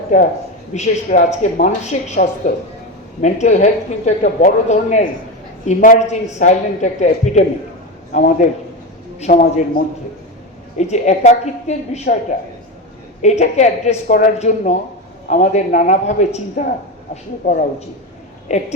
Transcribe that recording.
একটা বিশেষ করে আজকে মানসিক স্বাস্থ্য, মেন্টাল হেলথ কিন্তু একটা বড় ধরনের ইমার্জিং সাইলেন্ট একটা এপিডেমিক আমাদের সমাজের মধ্যে। এই যে একাকিত্বের বিষয়টা, এটাকে অ্যাড্রেস করার জন্য আমাদের নানাভাবে চিন্তা আসলে করা উচিত। একটি।